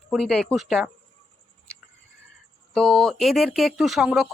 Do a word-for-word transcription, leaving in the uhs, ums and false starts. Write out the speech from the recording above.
কুড়িটা একুশটা। তো এদেরকে একটু সংরক্ষণ।